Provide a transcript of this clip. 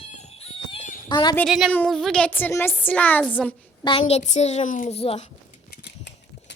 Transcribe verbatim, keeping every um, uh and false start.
Ama birinin muzu getirmesi lazım. Ben getiririm muzu.